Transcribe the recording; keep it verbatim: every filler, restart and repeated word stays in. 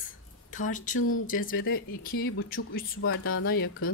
Tarçın cezvede iki buçuk üç su bardağına yakın.